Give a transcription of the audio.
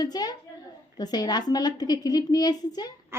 তো সেই রাসমেলার থেকে ক্লিপ নিয়ে এসেছে।